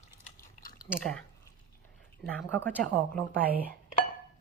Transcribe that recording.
นี่ค่ะ น้ำเขาก็จะออกลงไป